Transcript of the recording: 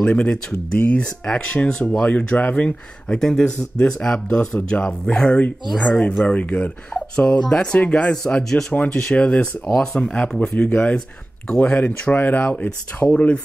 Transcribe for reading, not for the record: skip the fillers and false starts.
Limited to these actions while you're driving. I think this app does the job very, very, very good. So that's it, guys. I just wanted to share this awesome app with you guys. Go ahead and try it out. It's totally